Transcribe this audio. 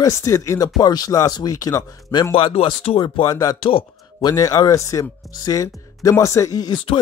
Arrested in the parish last week, you know. Remember I do a story upon that too. When they arrest him, saying, they must say he is